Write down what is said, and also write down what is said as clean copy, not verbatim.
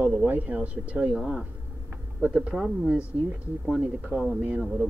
The White House or tell you off. But the problem is you keep wanting to call a man a little.